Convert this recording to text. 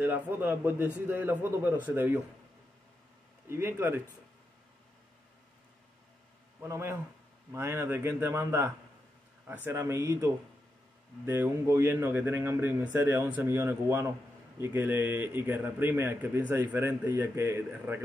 De la foto, en el bordecito ahí la foto, pero se te vio. Y bien clarito. Bueno, mijo, imagínate quién te manda a ser amiguito de un gobierno que tiene hambre y miseria, 11 millones de cubanos, y que reprime al que piensa diferente y al que reclama.